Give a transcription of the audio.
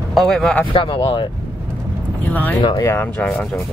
Oh wait, I forgot my wallet. You lying? No, yeah, I'm joking.